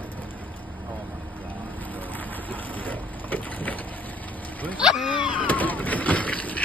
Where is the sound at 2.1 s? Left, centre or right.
Left.